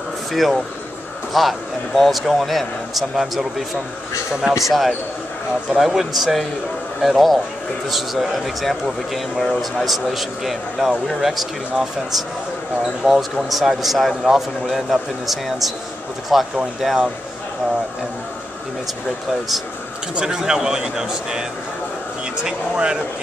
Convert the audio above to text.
Feel hot and the ball's going in, and sometimes it'll be from outside. But I wouldn't say at all that this was an example of a game where it was an isolation game. No, we were executing offense, and the ball was going side to side, and it often would end up in his hands with the clock going down, and he made some great plays. Considering how well you know Stan, do you take more out of